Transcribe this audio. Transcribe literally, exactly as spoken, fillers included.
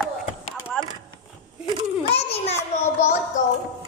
Where did my robot go?